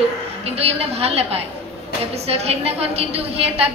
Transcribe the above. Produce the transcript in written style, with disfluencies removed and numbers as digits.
কিন্তু ই মানে ভাল নাপায়। তাৰপিছত সেইদিনাখন কিন্তু সেই তাত।